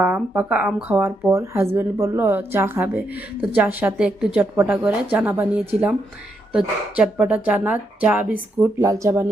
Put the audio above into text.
পাকা আম খাওয়ার পর হাজব্যান্ড বলল চা খাবে, তো চার সাথে একটু চটপটা করে চানা বানিয়েছিলাম। তো চটপটা চানা, চা, বিস্কুট, লাল চা বানিয়ে।